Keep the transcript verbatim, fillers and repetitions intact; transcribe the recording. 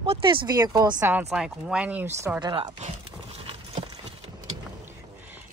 What this vehicle sounds like when you start it up.